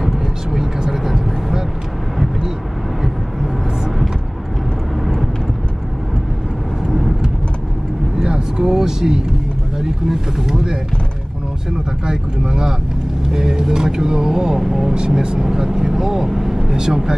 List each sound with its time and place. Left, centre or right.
0.0 s vehicle: centre
5.0 s vehicle: centre
6.9 s vehicle: centre
8.3 s a sound: right
9.8 s speech: centre
10.5 s speech: right
12.1 s speech: right
15.0 s speech: right
15.4 s speech: centre